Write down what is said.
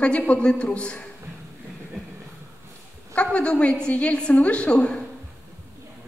Выходи, подлый трус. Как вы думаете, Ельцин вышел?